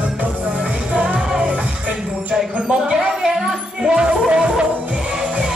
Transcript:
เป็นห่วงใจคนมองแย่ๆนะโว้โห